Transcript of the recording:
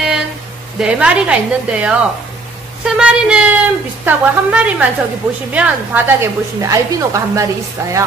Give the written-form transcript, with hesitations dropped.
네 마리가 있는데요. 세 마리는 비슷하고 한 마리만 저기 보시면 바닥에 보시면 알비노가 한 마리 있어요.